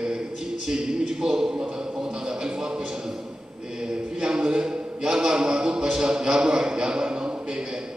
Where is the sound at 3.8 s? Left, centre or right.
Centre.